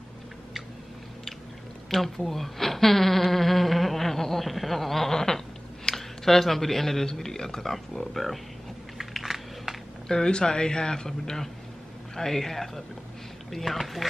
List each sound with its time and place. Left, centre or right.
1.9 s speech: centre
8.9 s a sound: centre
10.0 s speech: centre